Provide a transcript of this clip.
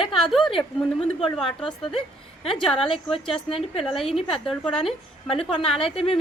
కాదు, రేపు ముందు ముందు బోల్డు వాటర్ వస్తుంది. జ్వరాలు ఎక్కువ వచ్చేస్తున్నాయండి పిల్లలు అయ్యి పెద్దోళ్ళు కూడా. మళ్ళీ కొన్నాళ్ళైతే మేము.